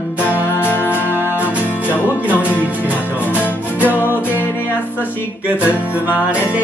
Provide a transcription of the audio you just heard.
だ。じゃあ大きなおにぎり作りましょう。両手で優しく包まれて。